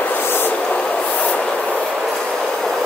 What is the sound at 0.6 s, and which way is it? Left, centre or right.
Train, centre.